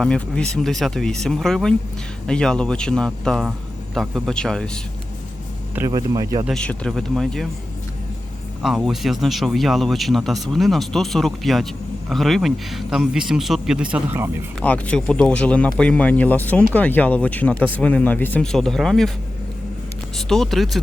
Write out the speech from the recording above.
88 гривень. Яловичина та... Так, вибачаюсь. Три ведмеді. А де ще три ведмеді? А, ось я знайшов: яловичина та свинина 145 гривень, там 850 грамів. Акцію подовжили на пельмені "Ласунка", яловичина та свинина 800 грамів. 130.